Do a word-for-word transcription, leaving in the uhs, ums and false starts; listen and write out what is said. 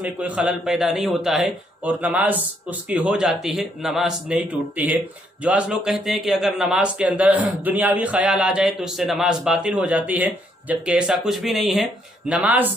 में कोई खलल पैदा नहीं होता है और नमाज उसकी हो जाती है, नमाज नहीं टूटती है। जो आज लोग कहते हैं कि अगर नमाज के अंदर दुनियावी ख्याल आ जाए तो उससे नमाज बातिल हो जाती है, जबकि ऐसा कुछ भी नहीं है। नमाज।